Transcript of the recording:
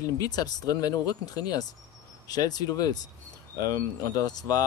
Bizeps drin, wenn du Rücken trainierst. Stell's, wie du willst. Und das war.